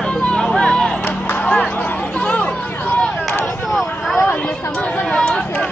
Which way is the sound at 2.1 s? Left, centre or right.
Left.